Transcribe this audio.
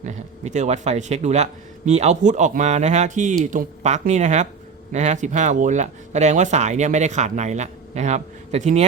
นะฮะมิเตอร์วัดไฟเช็คดูแล้ว มี output ออกมานะฮะที่ตรงปลั๊กนี่นะครับนะฮะ15 โวลต์ละแสดงว่าสายเนี่ยไม่ได้ขาดในละนะครับ แต่ทีเนี้ย